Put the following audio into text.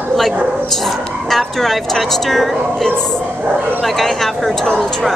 Like, just after I've touched her, it's like I have her total trust.